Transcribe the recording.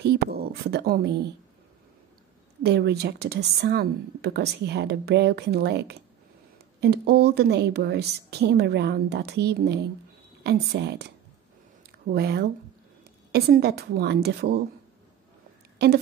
People for the Omi. They rejected her son because he had a broken leg. And all the neighbors came around that evening and said, "Well, isn't that wonderful?" In the